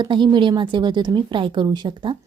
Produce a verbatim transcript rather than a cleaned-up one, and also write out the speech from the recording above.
नाही, मीडियम आचेवरती तुम्ही फ्राय करू शकता.